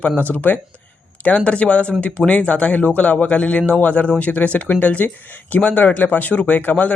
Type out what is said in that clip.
50 रुपये. त्यानंतरची बाजार समिती पुणे जात आहे. लोकल आवक आलेली 9263 क्विंटलची. किमान दर भेटले 500 रुपये, कमाल दर.